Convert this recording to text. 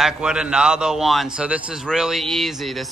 Back with another one. So this is really easy. This